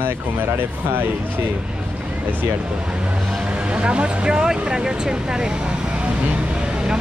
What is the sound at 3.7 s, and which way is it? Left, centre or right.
Speech, right.